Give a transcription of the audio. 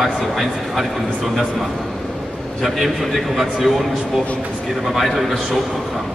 So einzigartig und besonders macht. Ich habe eben von Dekoration gesprochen, es geht aber weiter über das Showprogramm.